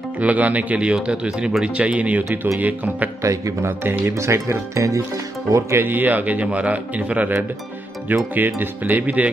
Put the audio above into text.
लगाने के लिए होता है, तो इतनी बड़ी चाहिए नहीं होती, तो ये कम्पैक्ट टाइप की बनाते हैं। ये भी साइड पे रखते हैं जी। और क्या जी, ये आ गया जी हमारा इंफ्रारेड, जो कि डिस्प्ले भी देगा।